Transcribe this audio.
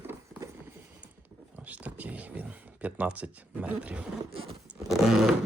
Ось такий він, 15 метрів.